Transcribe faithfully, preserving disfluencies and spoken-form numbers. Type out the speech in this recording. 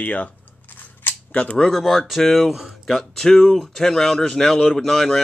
The, uh, got the Ruger Mark two, got two ten rounders now loaded with nine rounds.